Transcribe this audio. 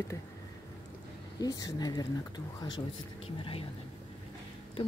Есть же, наверное, кто ухаживает за такими районами.